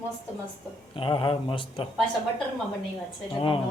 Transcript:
મસ્ત મસ્ત. હા, મસ્ત. પાછા બટરમાં બનાવ્યા છે એટલે. હા.